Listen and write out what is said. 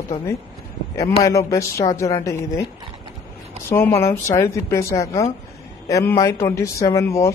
అవుతుంది. ఎంఐలో best charger అంటే ఇదే. సో మనం సైడ్ తిప్పేశాక MI 27 watts.